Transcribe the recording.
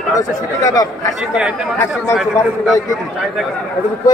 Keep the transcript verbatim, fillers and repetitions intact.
এটা হচ্ছে সুতি কাবাব, খাসির খাসির মাংস বারোশো টাকা কেজি। এটা হচ্ছে।